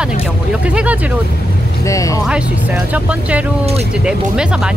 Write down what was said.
하는 경우 이렇게 세 가지로 네. 할 수 있어요. 첫 번째로 이제 내 몸에서 많이